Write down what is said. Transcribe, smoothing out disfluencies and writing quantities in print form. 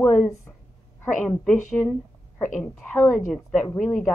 Was her ambition, her intelligence that really got